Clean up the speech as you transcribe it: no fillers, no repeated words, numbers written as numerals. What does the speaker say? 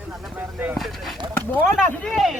ബോൾഡാ.